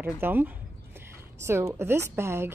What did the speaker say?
Them. So this bag